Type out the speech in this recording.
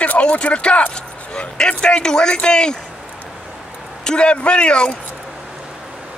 Over to the cops. Right. If they do anything to that video,